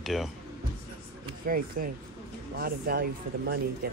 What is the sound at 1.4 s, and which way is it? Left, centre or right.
Speech, right.